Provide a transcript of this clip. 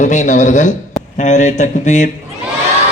அவர்கள். நாரே தக்பீர்.